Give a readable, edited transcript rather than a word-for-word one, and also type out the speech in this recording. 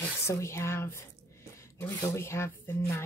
So we have, here we go, we have the